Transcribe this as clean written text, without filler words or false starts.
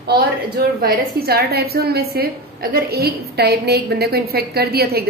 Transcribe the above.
और जो वायरस की चार टाइप्स हैं, उनमें से अगर एक टाइप ने एक बंदे को इन्फेक्ट कर दिया था एक।